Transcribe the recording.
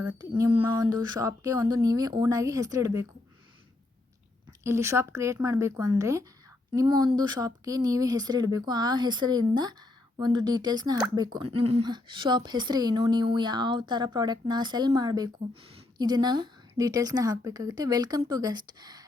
ನಿಮ್ಮ ಒಂದು ಶಾಪ್ಗೆ ಒಂದು ನೀವೇ ಓನಾಗಿ ಹೆಸರಿಡಬೇಕು. ಇಲ್ಲಿ ಶಾಪ್ ಕ್ರಿಯೇಟ್ ಮಾಡಬೇಕು ಅಂದರೆ ನಿಮ್ಮ ಒಂದು ಶಾಪ್ಗೆ ನೀವೇ ಹೆಸರಿಡಬೇಕು. ಆ ಹೆಸರಿಂದ ಒಂದು ಡೀಟೇಲ್ಸ್ನ ಹಾಕಬೇಕು. ನಿಮ್ಮ ಶಾಪ್ ಹೆಸರು ಏನು, ನೀವು ಯಾವ ಥರ ಪ್ರಾಡಕ್ಟ್ನ ಸೆಲ್ ಮಾಡಬೇಕು, ಇದನ್ನು ಡೀಟೇಲ್ಸ್ನ ಹಾಕಬೇಕಾಗುತ್ತೆ. Welcome to guest.